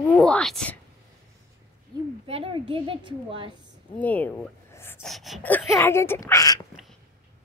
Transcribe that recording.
What? You better give it to us. No.